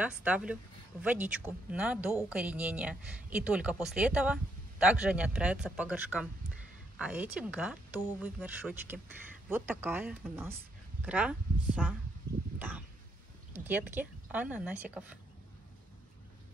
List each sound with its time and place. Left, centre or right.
0.0 s a woman's voice: centre